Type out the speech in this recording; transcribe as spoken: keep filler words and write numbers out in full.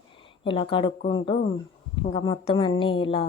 ఇలా కడుక్కుంటూ ఇంకా మొత్తం అన్నీ ఇలా.